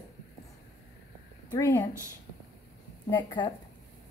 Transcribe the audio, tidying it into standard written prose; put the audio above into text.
3-inch neck cup.